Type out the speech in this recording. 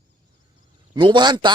หนูบ่ทันตาย